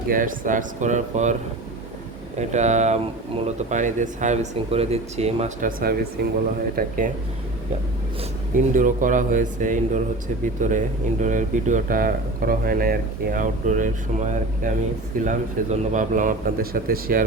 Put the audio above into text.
Gas charge করার পর এটা মূলত পানি দিয়ে সার্ভিসিং করে দিচ্ছি, মাস্টার সার্ভিসিং বলা হয় এটাকে। ইনডোরও করা হয়েছে, ইনডোর হচ্ছে ভিতরে, ইনডোরের ভিডিওটা করা হয় নাই আর কি, আউটডোরের সময় আর কি আমি ছিলাম, সেজন্য ভাবলাম আপনাদের সাথে শেয়ার।